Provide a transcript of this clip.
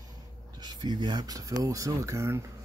Just a few gaps to fill with silicone.